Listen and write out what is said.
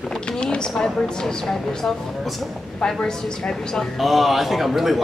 Can you use 5 words to describe yourself? What's up? 5 words to describe yourself. I think I'm really